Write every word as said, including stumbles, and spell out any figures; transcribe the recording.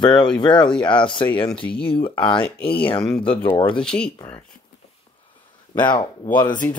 Verily, verily, I say unto you, I am the door of the sheep. Now, what is he